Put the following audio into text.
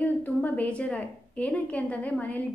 ತುಂಬ ಬೇಜಾರು. ಏನಕ್ಕೆ ಅಂತಂದರೆ ಮನೇಲಿ.